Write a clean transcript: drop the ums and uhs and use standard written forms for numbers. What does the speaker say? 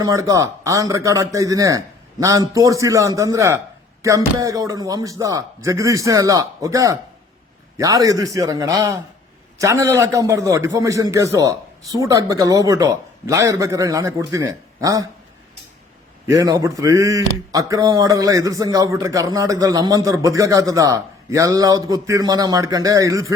ಮಾಡ್ಕೋ, on record ಆಗ್ತಾ ಇದ್ದೀನಿ. ನಾನ್ ತೋರ್ಸಿಲ್ಲ ಅಂತಂದ್ರೆ ಕೆಂಪೇಗೌಡನ ವಂಶದ ಜಗದೀಶ್ನೇ ಅಲ್ಲ. ಓಕೆ, ಯಾರು ಎದುರಿಸ್ತೀಯ ರಂಗಣ? ಚಾನೆಲ್ ಅಲ್ಲಿ ಹಾಕೊಂಬಾರ್ದು, defamation case, suit ಹಾಕ್ಬೇಕಲ್ಲ ಹೋಗ್ಬಿಟ್ಟು. ಲಾಯರ್ ಬೇಕಾದ್ರೆ ನಾನೇ ಕೊಡ್ತೀನಿ. ಏನಾಗ್ಬಿಡ್ತ್ರಿ? ಅಕ್ರಮ ಮಾಡೋರೆಲ್ಲ ಎದುರ್ಸಂಗ ಆಗ್ಬಿಟ್ರೆ ಕರ್ನಾಟಕದಲ್ಲಿ ನಮ್ಮಂತವ್ರು ಬದುಕಕ್ಕಾಗ್ತದ? ಎಲ್ಲದಕ್ಕೂ ತೀರ್ಮಾನ ಮಾಡ್ಕೊಂಡೆ ಇಳಿದು.